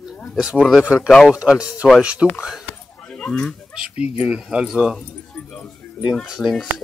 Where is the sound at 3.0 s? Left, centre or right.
Left.